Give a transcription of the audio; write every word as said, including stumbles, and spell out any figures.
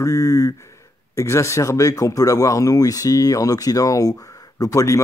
Plus exacerbé qu'on peut l'avoir nous ici en Occident, où le poids de l'image.